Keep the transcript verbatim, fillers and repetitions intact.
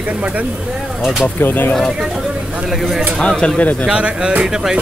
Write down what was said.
Chicken mutton और बफ के होते हैं कबाब। लगे हुए हैं। हाँ, चलते रहते हैं। क्या रेट है, प्राइस?